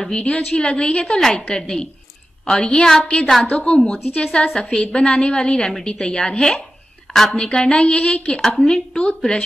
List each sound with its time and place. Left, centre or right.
0.1 s a woman's voice: left
7.1 s a sound: centre
7.3 s a woman's voice: centre
8.4 s a woman's voice: centre